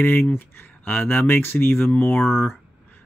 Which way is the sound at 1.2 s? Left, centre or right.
Left.